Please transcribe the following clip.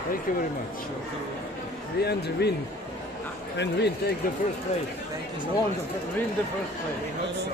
Thank you very much. And win. And win, take the first place. Win the first place.